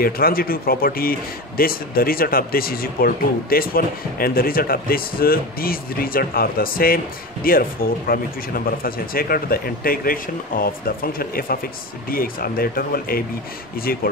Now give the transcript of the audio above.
Transitive property, this the result of this is equal to this one, and the result of this, these results are the same. Therefore, from equation number first and second, the integration of the function f of x dx on the interval ab is equal.